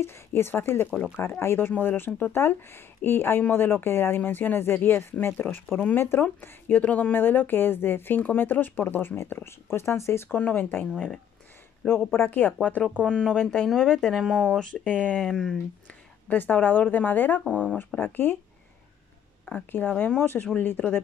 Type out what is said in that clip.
Y es fácil de colocar. Hay dos modelos en total y hay un modelo que la dimensión es de 10 metros por 1 metro y otro modelo que es de 5 metros por 2 metros. Cuestan 6,99. Luego por aquí a 4,99 tenemos restaurador de madera, como vemos por aquí. Aquí la vemos, es un litro de